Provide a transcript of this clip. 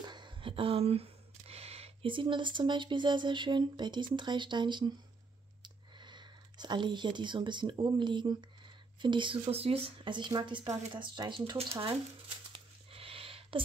Hier sieht man das zum Beispiel sehr, sehr schön bei diesen drei Steinchen. Das alle hier, die so ein bisschen oben liegen, finde ich super süß. Also ich mag die Sparkle Dust Steinchen total. Das